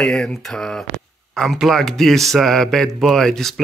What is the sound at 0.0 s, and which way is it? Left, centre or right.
Speech, centre.